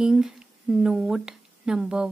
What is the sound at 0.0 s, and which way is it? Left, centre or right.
A woman's voice, centre.